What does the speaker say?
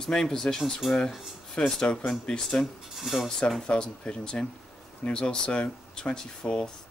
His main positions were first open, Beeston, with over 7,000 pigeons in, and he was also 24th